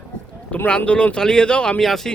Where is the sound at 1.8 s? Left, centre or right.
Centre.